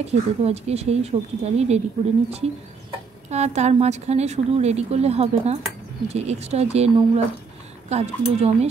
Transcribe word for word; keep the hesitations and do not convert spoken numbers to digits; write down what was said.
খেতে। তো আজকে সেই সবজি ডালই রেডি করে নিচ্ছি। আর তার মাঝখানে শুধু রেডি করলে হবে না, যে এক্সট্রা যে নোংরা কাজগুলো জমে।